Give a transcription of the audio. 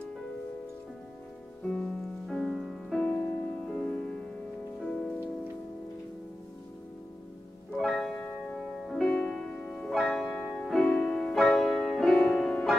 (no speech)